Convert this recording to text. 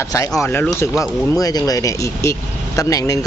สายอ่อนแล้วรู้สึกว่าอู้เมื่อยจังเลยเนี่ยอีกตำแหน่งหนึ่ง